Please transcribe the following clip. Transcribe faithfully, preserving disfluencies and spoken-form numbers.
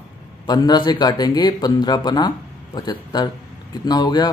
पंद्रह से काटेंगे, पंद्रह पना पचहत्तर, कितना हो गया?